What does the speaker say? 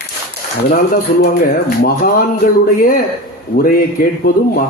அதனால்தான் சொல்லுவாங்க, மகான்களுடைய உரையை கேட்பதும்.